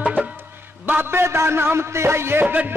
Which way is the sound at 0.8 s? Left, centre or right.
Right.